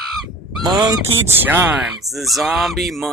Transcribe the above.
Monkey Chimes, the zombie monkey.